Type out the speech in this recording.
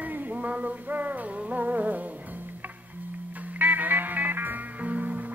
Leave my little girl alone.